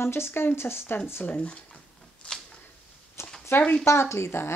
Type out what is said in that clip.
I'm just going to stencil in very badly there.